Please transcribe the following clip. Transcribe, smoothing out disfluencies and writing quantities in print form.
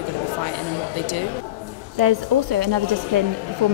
Going to be fighting and what they do. There's also another discipline performing.